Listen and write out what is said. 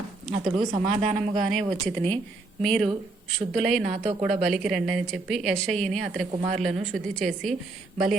అతడు సమాధానముగానే వచ్చితిని, మీరు శుద్ధులై నాతో కూడా బలికి రండని చెప్పి యెష్షయిని అతని కుమారులను శుద్ధి చేసి బలి.